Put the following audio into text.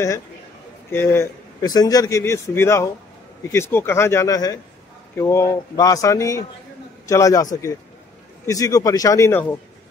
हैं कि पैसेंजर के लिए सुविधा हो कि किसको कहाँ जाना है, कि वो बआसानी चला जा सके, किसी को परेशानी ना हो।